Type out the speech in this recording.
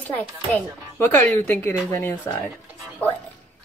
Like stink. What color do you think it is on the inside? What?